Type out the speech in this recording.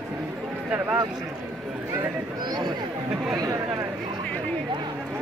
Bagus.